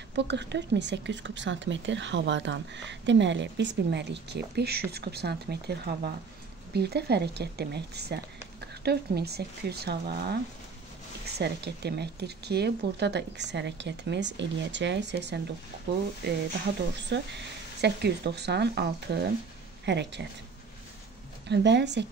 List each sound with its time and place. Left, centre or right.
0.1 s speech: right
17.1 s speech: right
21.5 s speech: right